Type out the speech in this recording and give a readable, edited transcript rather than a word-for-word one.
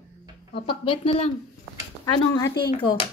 O, pakbet na lang. Anong hatiin ko?